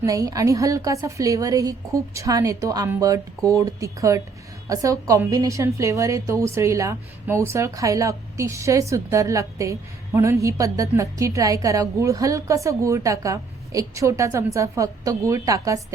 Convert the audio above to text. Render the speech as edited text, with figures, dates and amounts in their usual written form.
नाही आणि हलकासा फ्लेवरही खूप छान येतो, आंबट, गोड, तिखट असं कॉम्बिनेशन फ्लेवर येतो उसळीला. मग उसळ खायला अतिशय सुंदर लागते, म्हणून ही पद्धत नक्की ट्राय करा. गूळ, हलकंसं गूळ टाका, एक छोटा चमचा फक्त गूळ टाकाच.